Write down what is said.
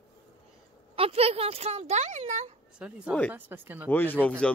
On peut rentrer en dedans maintenant? Ça, les enfants, c'est parce que notre Oui, je vais vous